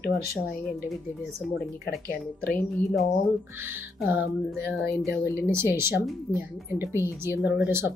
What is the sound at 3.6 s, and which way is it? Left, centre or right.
A woman's voice, right.